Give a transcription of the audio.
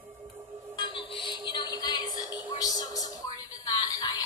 And you know, you guys were so supportive in that, and I